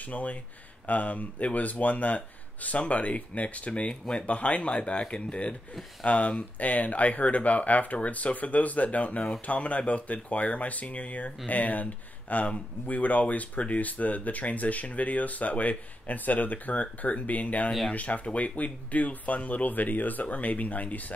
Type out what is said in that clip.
It was one that somebody next to me went behind my back and did, and I heard about afterwards. So for those that don't know, Tom and I both did choir my senior year, and we would always produce the transition videos. So that way, instead of the curtain being down and you just have to wait, we'd do fun little videos that were maybe 90 seconds.